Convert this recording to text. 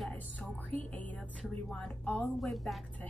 That is so creative to rewind all the way back to